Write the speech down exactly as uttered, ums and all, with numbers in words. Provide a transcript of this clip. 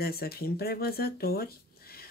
Să fim prevăzători.